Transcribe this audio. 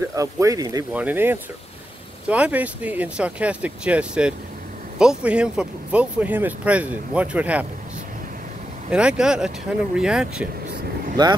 Of waiting, they want an answer. So I basically, in sarcastic jest, said, vote for him as president. Watch what happens. And I got a ton of reactions.